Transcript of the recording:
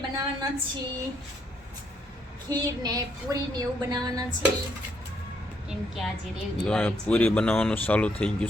બનાવવાના છીએ ખીર ને પૂરી ને એવું બનાવવાના છે, કેમ કે આજે દેવ જો દિવાળી છે. પૂરી બનાવવાનું ચાલુ થઈ ગયું.